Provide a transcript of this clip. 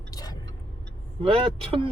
왜